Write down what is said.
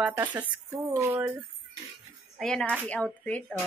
Bata sa school. Ayan ang aking outfit. Oh.